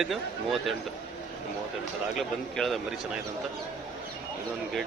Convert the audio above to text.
38, 38 sir. ಆಗಲೇ ಬಂದು ಕೇಳಿದೆ, ಮರಿ ಚೆನ್ನಾಗಿದೆ ಅಂತ. ಇದೊಂದು ಗೇಟ್.